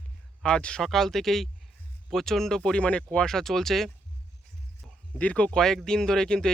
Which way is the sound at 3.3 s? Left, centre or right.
Centre.